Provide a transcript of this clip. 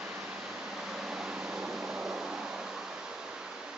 (no speech)